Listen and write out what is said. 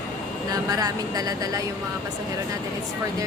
Na maraming dala-dala yung mga pasahero natin. It's for their